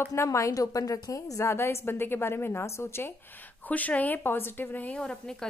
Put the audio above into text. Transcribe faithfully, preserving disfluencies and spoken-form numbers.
अपना mind open रखें, ज़्यादा इस बंदे के बारे में ना सोचें, खुश रहें, पॉजिटिव रहें और अपने।